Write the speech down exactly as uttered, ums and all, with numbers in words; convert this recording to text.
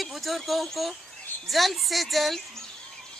बुजुर्गों को जल्द से जल्द।